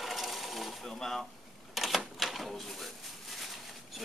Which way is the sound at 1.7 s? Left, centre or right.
Centre.